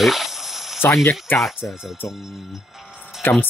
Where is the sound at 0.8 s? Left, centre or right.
Left.